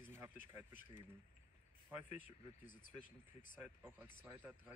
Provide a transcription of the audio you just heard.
Krisenhaftigkeit beschrieben. Häufig wird diese Zwischenkriegszeit auch als zweiter